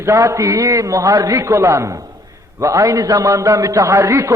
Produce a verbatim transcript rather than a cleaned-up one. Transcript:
Zatihi muharrik olan ve aynı zamanda müteharrik.